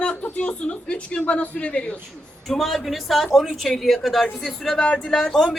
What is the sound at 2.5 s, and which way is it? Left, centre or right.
A man's voice, centre.